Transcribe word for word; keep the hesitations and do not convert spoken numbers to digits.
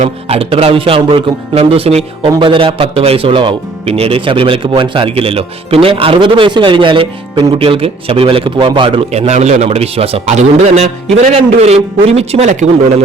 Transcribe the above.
അടുത്ത പ്രാവശ്യം ആകുമ്പോഴേക്കും നന്ദൂസിന് ഒമ്പതര പത്ത് വയസ്സോളം ആവും. പിന്നീട് ശബരിമലക്ക് പോകാൻ സാധിക്കില്ലല്ലോ. പിന്നെ അറുപത് വയസ്സ് കഴിഞ്ഞാലേ പെൺകുട്ടികൾക്ക് ശബരിമലക്ക് പോകാൻ പാടുള്ളൂ എന്നാണല്ലോ നമ്മുടെ വിശ്വാസം. അതുകൊണ്ട് തന്നെ ഇവരെ രണ്ടുപേരെയും ഒരുമിച്ച് മലക്ക് കൊണ്ടുപോകണം.